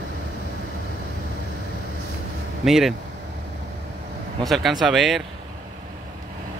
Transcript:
Miren, no se alcanza a ver.